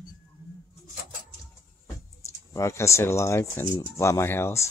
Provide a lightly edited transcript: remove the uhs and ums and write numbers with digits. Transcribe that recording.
Broadcasted live in my house.